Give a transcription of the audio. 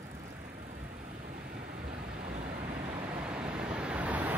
(no speech)